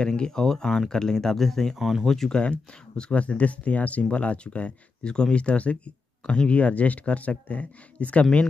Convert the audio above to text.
करेंगे और ऑन कर लेंगे। तो आप देख सकते हैं ऑन हो चुका है। उसके बाद से देख सकते हैं यहाँ सिंबल आ चुका है, जिसको हम इस तरह से कहीं भी एडजस्ट कर सकते हैं। इसका मेन।